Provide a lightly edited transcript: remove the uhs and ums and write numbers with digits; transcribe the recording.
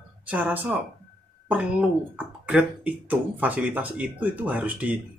Saya rasa perlu upgrade itu, fasilitas itu harus di.